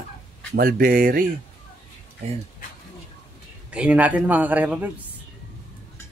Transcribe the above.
Mulberry. Ayan. Kainin natin mga Kareba Babes.